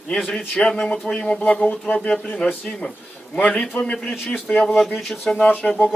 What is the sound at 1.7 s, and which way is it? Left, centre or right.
Speech, left.